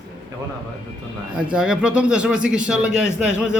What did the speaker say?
এখন আপাতত নাই। আচ্ছা, আগে প্রথম যে সময় চিকিৎসার লাগি আইছলা, এই সময় যে